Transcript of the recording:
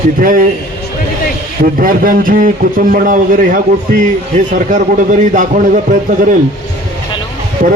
तिथे विद्यार्थ्यांची कुचंबणा वगैरे ह्या गोष्टी हे सरकार कुठेतरी दाखवण्याचा प्रयत्न करेल.